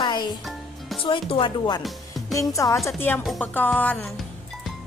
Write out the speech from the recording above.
ไป ช่วยตัวด่วน ลิงจ๋อจะเตรียมอุปกรณ์